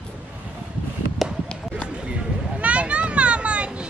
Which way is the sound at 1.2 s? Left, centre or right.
Centre.